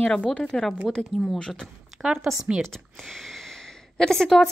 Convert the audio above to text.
Не работает и работать не может. Карта «Смерть». Эта ситуация.